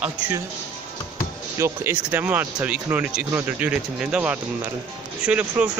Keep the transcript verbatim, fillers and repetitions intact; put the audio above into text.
Akü yok, eskiden vardı tabii, iki bin on üç iki bin on dört üretimlerinde vardı bunların. Şöyle profil.